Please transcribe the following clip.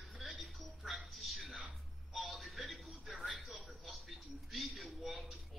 Medical practitioner or the medical director of a hospital be the one to